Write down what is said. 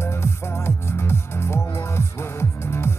Fight for what's worth.